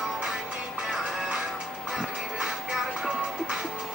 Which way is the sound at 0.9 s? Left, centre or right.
Centre.